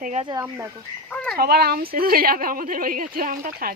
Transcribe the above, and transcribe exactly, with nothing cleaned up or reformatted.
ঠিক আছে, আম দেখো, সবার আম শেষ হয়ে যাবে, আমাদের ওই গাছের আমটা থাক।